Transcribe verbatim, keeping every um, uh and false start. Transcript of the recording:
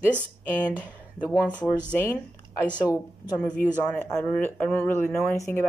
This and the one for Zane. I saw some reviews on it. I, re- I don't really know anything about.